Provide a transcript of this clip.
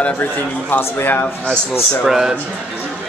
Everything you can possibly have. Nice little spread.